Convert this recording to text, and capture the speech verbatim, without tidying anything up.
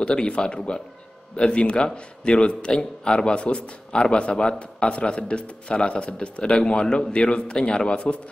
ቁጥር ይፋ አድርጓል። እዚህም ጋር ዜሮ ዘጠኝ አርባ ሶስት አርባ ሰባት አስራ ስድስት ሰላሳ ስድስት፣ እደግመዋለሁ፣ ዜሮ ዘጠኝ አርባ ሶስት።